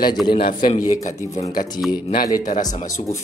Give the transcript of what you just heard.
Lajɛlen na, fɛn min ye Kati 24 ye, n'ale taara Samasugu.